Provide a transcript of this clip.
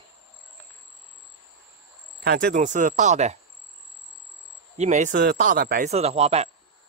看这种是大的，一枚是大的白色的花瓣。